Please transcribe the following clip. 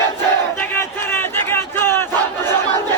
জেগেছে রে জেগেছে।